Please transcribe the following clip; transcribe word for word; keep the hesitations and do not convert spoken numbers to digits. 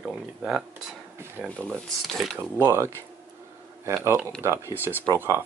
Don't need that. And let's take a look at, oh, that piece just broke off.